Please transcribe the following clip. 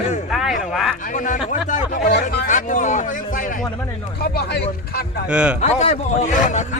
ได้เหรอวะ คนนั้นหัวใจบ่ออก เขาบอกให้คัดได้ เออ หายใจบ่ออก